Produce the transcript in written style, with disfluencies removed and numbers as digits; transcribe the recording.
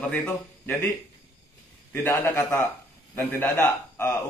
Seperti itu. Jadi tidak ada kata dan tidak ada.